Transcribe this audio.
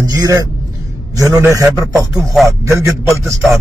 जंजीर है, जिन्होंने खैबर पख्तूनख्वा, गिलगित बल्तिस्तान।